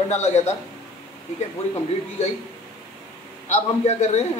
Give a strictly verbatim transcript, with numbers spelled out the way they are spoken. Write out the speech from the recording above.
डाला गया था, ठीक है, पूरी कंप्लीट की गई। अब हम क्या कर रहे हैं?